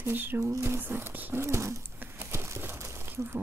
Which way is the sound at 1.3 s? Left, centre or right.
Right.